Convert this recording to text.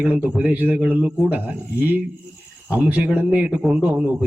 ಉಪದೇಶಗಳಲ್ಲೂ ಕೂಡ ಈ ಅಂಶಗಳನ್ನೇ ಇಟ್ಟುಕೊಂಡು ಅವನು.